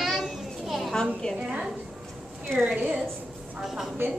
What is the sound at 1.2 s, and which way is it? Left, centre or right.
Speech, centre.